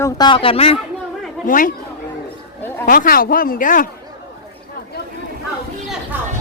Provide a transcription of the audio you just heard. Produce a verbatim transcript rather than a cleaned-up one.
ส่งต่อกันมา มวย ขอข่าวเพิ่มอีกเด้อ